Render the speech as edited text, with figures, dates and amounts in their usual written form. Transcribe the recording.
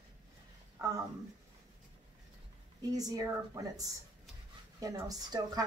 Easier when it's, you know, still kind